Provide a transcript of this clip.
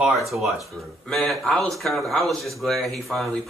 Hard to watch for real. Man, I was just glad he finally